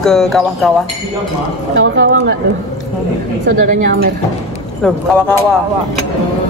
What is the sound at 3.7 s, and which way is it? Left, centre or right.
Speech, right.